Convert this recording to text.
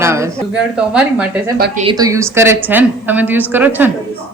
જુગાડ તો અમારી માટે છે, બાકી એ તો યુઝ કરે જ છે ને. તમે તો યુઝ કરો જ છો ને?